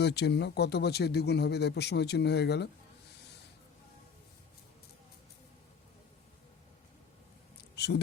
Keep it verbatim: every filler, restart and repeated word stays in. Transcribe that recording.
চিহ্ন, কত বছর দ্বিগুণ হবে, তাই প্রশ্ন চিহ্ন হয়ে গেল। সুদের।